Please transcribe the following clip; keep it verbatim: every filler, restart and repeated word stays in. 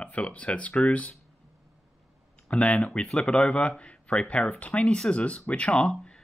Phillips head screws. And then we flip it over for a pair of tiny scissors, which are